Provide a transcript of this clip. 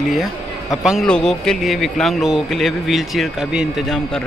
लिए, अपंग लोगों के लिए, विकलांग लोगों के लिए भी व्हील चेयर का भी इंतजाम कर।